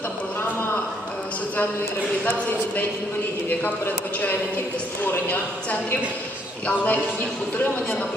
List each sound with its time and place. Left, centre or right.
2.2 s a man's voice: left
6.7 s a man's voice: left